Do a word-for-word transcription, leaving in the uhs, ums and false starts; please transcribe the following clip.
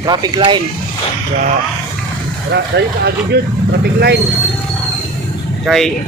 Traffic line. Ra ra dayo ka agi jud traffic line. Kay.